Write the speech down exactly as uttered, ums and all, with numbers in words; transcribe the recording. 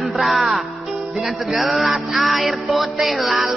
Dengan segelas air putih lalu.